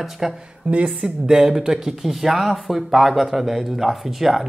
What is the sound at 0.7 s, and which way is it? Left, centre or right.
Speech, right.